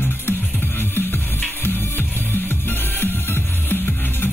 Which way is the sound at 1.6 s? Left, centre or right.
Left.